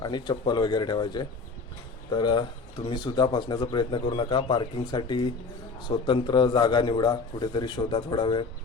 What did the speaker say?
आणि चप्पल वगैरे ठेवायचे. तर तुम्हीसुद्धा फसण्याचा प्रयत्न करू नका. पार्किंगसाठी स्वतंत्र जागा निवडा, कुठेतरी शोधा थोडा वेळ.